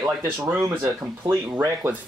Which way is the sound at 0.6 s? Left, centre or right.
Right.